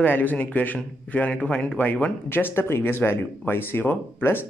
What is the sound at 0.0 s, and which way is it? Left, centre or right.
Speech, left.